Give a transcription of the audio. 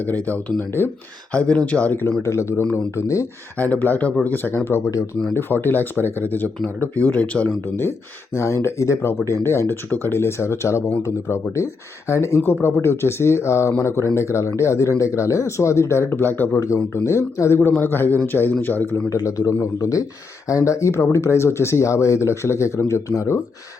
దగ్గర అయితే అవుతుందండి. హైవే నుంచి 6 కిలోమీటర్ల దూరంలో ఉంటుంది. And black top రోడ్కి సెకండ్ ప్రాపర్టీ అవుతుందండి. 40 lakhs per acre అయితే చెప్తున్నారు. Pure red soil ఉంటుంది. అండ్ ఇదే ప్రాపర్టీ అండి. అండ్ చుట్టూ కడీలేసారు, చాలా బాగుంటుంది ప్రాపర్టీ. అండ్ ఇంకో ప్రాపర్టీ వచ్చేసి మనకు 2 ఎకరాలండి. అది 2 ఎకరాలే. సో అది direct black top రోడ్కి ఉంటుంది. అది కూడా మనకు హైవే నుంచి 5 నుంచి 6 కిలోమీటర్ల దూరంలో ఉంటుంది. అండ్ ఈ ప్రాపర్టీ ప్రైస్ వచ్చేసి 55 లక్షలకి ఎకరం చెప్తున్నారు.